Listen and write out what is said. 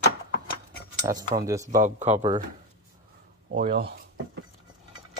That's from this valve cover oil.